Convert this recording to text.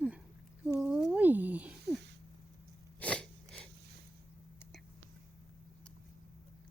โอ้ย